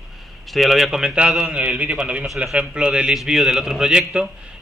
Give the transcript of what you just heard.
Esto ya lo había comentado en el vídeo cuando vimos el ejemplo de ListView del otro proyecto.